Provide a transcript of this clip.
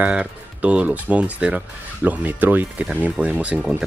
Kart, todos los Monster, los Metroid que también podemos encontrar.